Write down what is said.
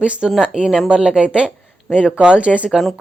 కనిపిస్తున్న ఈ నెంబర్లకైతే మీరు కాల్ చేసి.